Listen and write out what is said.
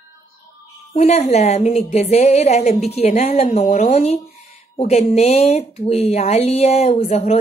ونهلة من الجزائر، أهلا بيكي يا نهلة منوراني. وجنات وعالية وزهراء.